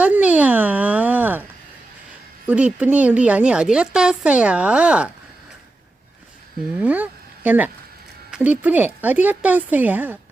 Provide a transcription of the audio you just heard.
왔네요. 우리 이쁜이, 우리 연이 어디 갔다 왔어요? 응? 연아, 우리 이쁜이 어디 갔다 왔어요?